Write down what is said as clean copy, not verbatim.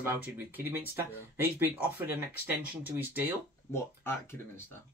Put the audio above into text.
Promoted with Kidderminster. Yeah. He's been offered an extension to his deal. What, at Kidderminster?